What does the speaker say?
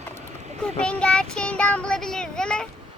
Bu köpeğin gerçeğinden bulabiliriz, değil mi?